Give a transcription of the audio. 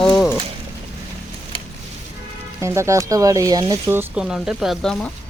ఇంత కష్టపడి ఇవన్నీ చూసుకుని ఉంటే పెద్దమ్మ.